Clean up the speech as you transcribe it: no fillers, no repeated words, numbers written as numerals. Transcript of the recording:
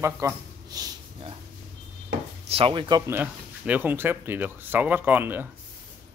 Bát con. 6 cái cốc nữa, nếu không xếp thì được 6 cái bát con nữa.